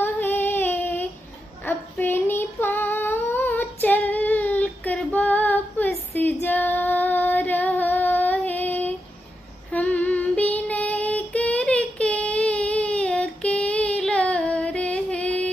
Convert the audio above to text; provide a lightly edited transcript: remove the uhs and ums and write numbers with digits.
है, अपनी पाँव चल कर वापस जा रहा है। हम विनय करके अकेला रह।